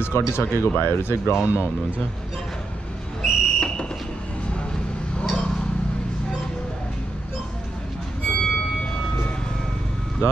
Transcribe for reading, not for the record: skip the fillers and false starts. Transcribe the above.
कटिसकेको भाइहरू चाहिँ ग्राउन्डमा हुनुहुन्छ।